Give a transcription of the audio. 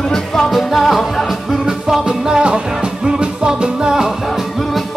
Little bit softer now, little bit softer now, little bit softer now, little bit.